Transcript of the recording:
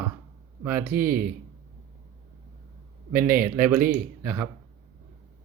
มาที่ Manage Library นะครับ